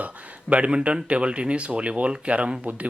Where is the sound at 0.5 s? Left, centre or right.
Right.